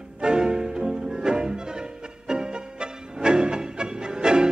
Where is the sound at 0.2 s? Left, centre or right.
Centre.